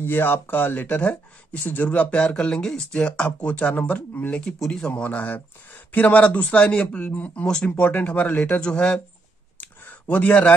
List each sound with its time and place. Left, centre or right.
0.0 s speech: left
4.5 s speech: centre
4.9 s speech: left
7.4 s speech: centre
9.6 s a sound: left